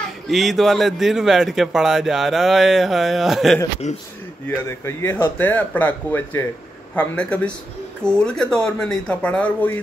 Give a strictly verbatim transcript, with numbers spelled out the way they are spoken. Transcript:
ईद वाले दिन बैठ के पढ़ा जा रहा है। हाय हाय, ये देखो, ये होते हैं पढ़ाकू बच्चे। हमने कभी स्कूल के दौर में नहीं था पढ़ा और वो।